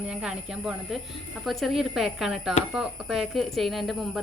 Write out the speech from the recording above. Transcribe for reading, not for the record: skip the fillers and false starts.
ഞാൻ കാണിക്കാൻ പോണത്. അപ്പോൾ ചെറിയൊരു പാക്കാണ് കേട്ടോ. അപ്പോൾ പാക്ക് ചെയ്യുന്നതിന്റെ മുമ്പ്.